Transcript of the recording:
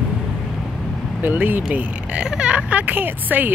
Believe me, I can't say